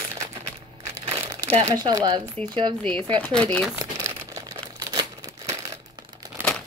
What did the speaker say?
That Michelle loves. These, she loves these. I got two of these.